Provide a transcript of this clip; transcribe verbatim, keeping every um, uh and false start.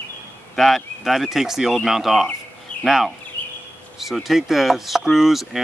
That, that it takes the old mount off. Now, so take the screws and